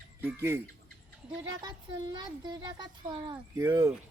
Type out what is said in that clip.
কি কি? 2 রাকাত সুন্নাত, 2 রাকাত ফরজ। কেউ?